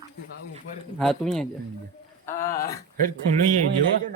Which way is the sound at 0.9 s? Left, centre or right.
Centre.